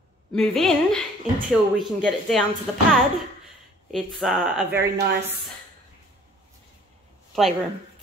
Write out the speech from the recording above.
Move in until we can get it down to the pad. It's a very nice playroom.